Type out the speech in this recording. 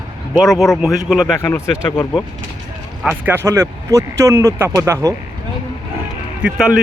বড় বড় মহিষগুলো দেখানোর চেষ্টা করব। আজকে আসলে প্রচণ্ড তাপদাহ, 43।